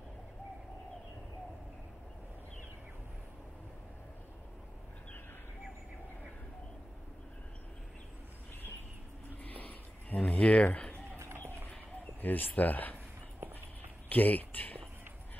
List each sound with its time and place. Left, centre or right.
9.4 s a sound: left
12.2 s speech: left
14.0 s speech: left